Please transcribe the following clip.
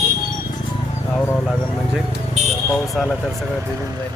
आवरावं लागेल, म्हणजे जर पाऊस आला तर सगळं भिजून जाईल.